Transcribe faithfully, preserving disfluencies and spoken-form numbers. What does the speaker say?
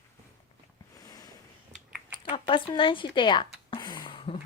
아빠 순환시대야.